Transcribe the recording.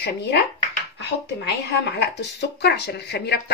خميره، هحط معاها معلقه السكر عشان الخميره.